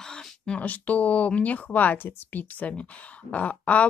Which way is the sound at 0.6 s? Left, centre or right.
Left.